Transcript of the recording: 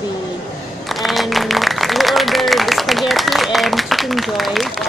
And we ordered spaghetti and Chickenjoy.